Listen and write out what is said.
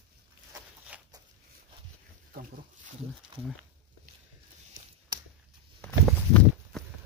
काम करो।